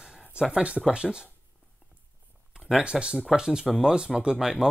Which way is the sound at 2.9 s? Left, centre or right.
Centre.